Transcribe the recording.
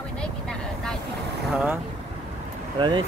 មានអីគេដាក់ដៃ ហ៎ឥឡូវនេះ។